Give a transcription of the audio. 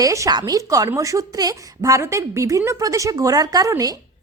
স্বামীর কর্মসূত্রে ভারতের বিভিন্ন প্রদেশে ঘোরার কারণে।